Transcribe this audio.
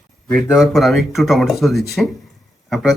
Bread দেওয়ার পর আমি একটু টমেটো সস দিচ্ছি। আপনারা